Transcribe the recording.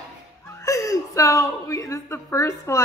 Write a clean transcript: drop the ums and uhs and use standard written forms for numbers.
So this is the first one.